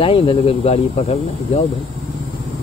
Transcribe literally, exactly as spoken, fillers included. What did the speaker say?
Line लगे गाड़ी पकड़ना जाओ भाई।